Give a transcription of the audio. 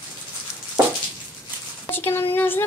Нам не нужны.